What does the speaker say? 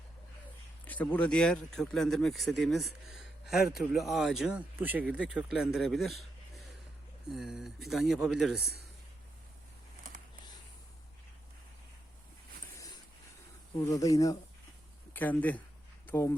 İşte burada diğer köklendirmek istediğimiz her türlü ağacı bu şekilde köklendirebilir. Fidan yapabiliriz. Burada da yine kendi tohum.